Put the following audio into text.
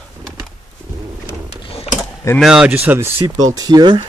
And now I just have the seatbelt here.